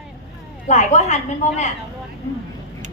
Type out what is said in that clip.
หลายกว่าหันแม่นบ่แม่